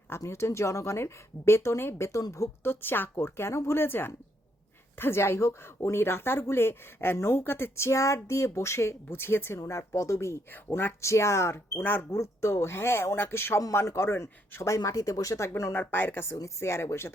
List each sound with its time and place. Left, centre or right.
0.2 s a woman's voice: left
2.6 s speech: left
9.6 s a woman's voice: left
10.7 s speech: left
11.0 s speech: left
12.2 s speech: left
14.8 s speech: left
15.4 s speech: left
15.8 s speech: left